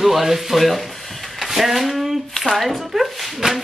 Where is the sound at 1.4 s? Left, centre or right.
Centre.